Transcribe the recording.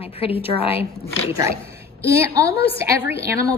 I pretty dry? I'm pretty dry. In almost every animal